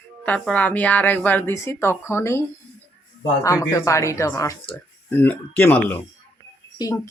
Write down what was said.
তারপর আমি আর একবার দিছি, তখনই আমাকে বাড়িটা মারছে। কে মারলো? পিঙ্কি।